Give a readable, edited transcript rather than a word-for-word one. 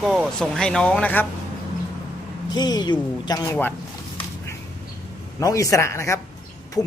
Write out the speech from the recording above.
ก็ส่งให้น้องนะครับ ที่อยู่จังหวัด น้องอิสระนะครับ